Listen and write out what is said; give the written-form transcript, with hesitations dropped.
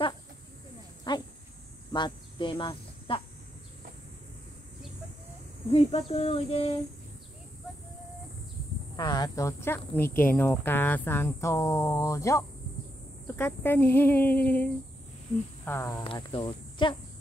た。はい。待ってました。一発おいで。ハートちゃん、ミケのお母さん登場。よかったね。ハートちゃん。